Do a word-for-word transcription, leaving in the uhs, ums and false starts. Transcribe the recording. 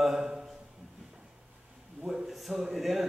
Uh, what, so it ends.